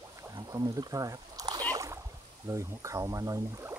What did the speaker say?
น้ำก็ไม่ลึกเท่าไหร่ครับ เลยหัวเข่ามาหน่อยนึง